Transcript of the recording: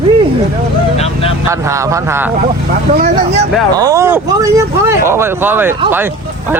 1,500 1,500 เอา ขอไป ขอไป ไปไป